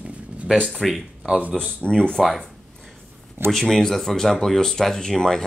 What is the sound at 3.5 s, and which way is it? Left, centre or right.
Speech, centre.